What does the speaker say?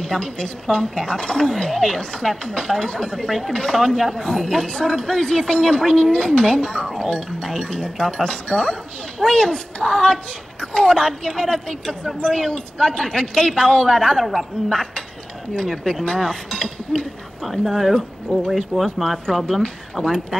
Dump this plonk out. Be a slap in the face for the freaking Sonia. What sort of booze are you thinking of bringing in, then? Oh, maybe a drop of scotch. Real scotch? God, I'd give anything for some real scotch. You can keep all that other rotten muck. You and your big mouth. I know. Always was my problem. I won't back.